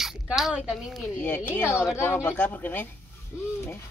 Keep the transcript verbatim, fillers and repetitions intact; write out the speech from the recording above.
Picado y también el, y aquí el hígado, ¿verdad? Para acá porque mire, mire.